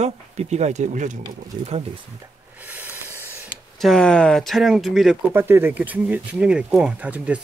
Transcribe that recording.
삐삐가 이제 울려주는 거고, 이제 이렇게 하면 되겠습니다. 자, 차량 준비됐고 배터리 됐고 충전이 됐고 다 준비됐습니다.